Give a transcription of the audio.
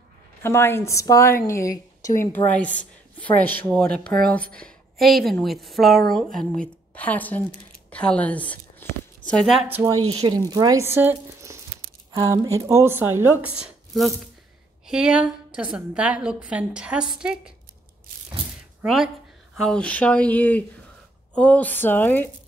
Am I inspiring you to embrace freshwater pearls, even with floral and with pattern colours? So that's why you should embrace it. It also looks, look here, doesn't that look fantastic? Right, I'll show you also.